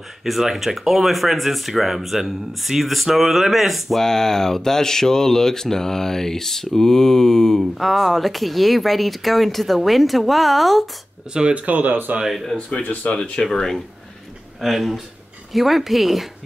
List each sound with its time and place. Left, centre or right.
0.2 s speech: centre
4.0 s speech: centre
11.3 s speech: right
12.5 s speech: centre
13.5 s speech: centre